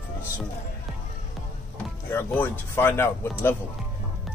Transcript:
Pretty soon, we are going to find out what level.